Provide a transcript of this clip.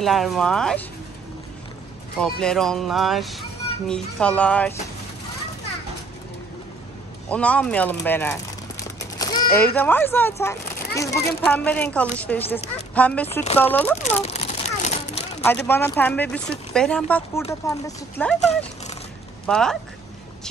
Neler var? Toblerone'lar, Milka'lar. Onu almayalım Beren. Evde var zaten. Biz bugün pembe renk alışverişteyiz. Pembe süt de alalım mı? Hadi bana pembe bir süt. Beren bak, burada pembe sütler var. Bak.